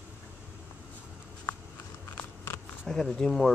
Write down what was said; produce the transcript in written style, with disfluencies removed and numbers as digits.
I got to do more